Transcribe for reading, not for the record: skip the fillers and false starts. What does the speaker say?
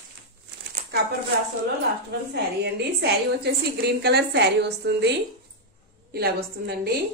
Copper బ్రాసోలో last one sari అండి. శారీ వచ్చేసి green colour sari వస్తుంది, ఇలాగ వస్తుందండి.